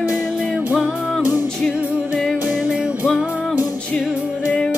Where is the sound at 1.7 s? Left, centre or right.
Right.